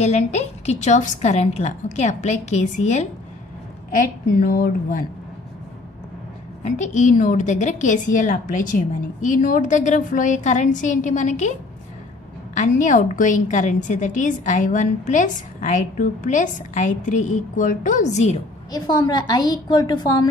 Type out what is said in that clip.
అంటే Kirchhoff's current law. Okay, apply KCL at node 1 అంటే ఈ నోడ్ దగ్గర కేసీఎల్ అప్లై చేయమని. ఈ నోడ్ దగ్గర ఫ్లో అయ్యే కరెంట్స్ ఏంటి మనకి? అన్ని outgoing currents, that is I1 plus I2 plus I3 equal to 0. A formula? I equal to formula.